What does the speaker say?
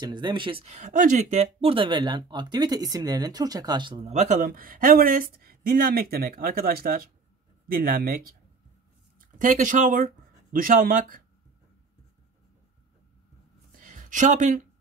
Demişiz. Öncelikle burada verilen aktivite isimlerinin Türkçe karşılığına bakalım. Have a rest, dinlenmek demek arkadaşlar. Dinlenmek. Take a shower, duş almak. Shopping.